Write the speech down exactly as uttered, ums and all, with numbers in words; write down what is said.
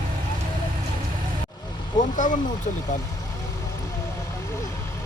Phone का बरं नाही उचलले काल?